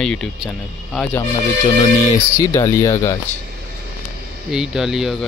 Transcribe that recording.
YouTube channel. আজ আপনাদের জন্য নিয়ে এসেছি ডালিয়া গাছ। এই ডালিয়া গাছ।